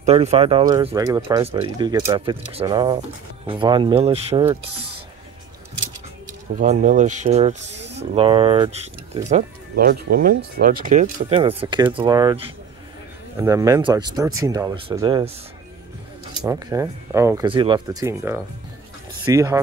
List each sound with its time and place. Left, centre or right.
0.0 s speech: centre
6.6 s speech: right
16.4 s speech: centre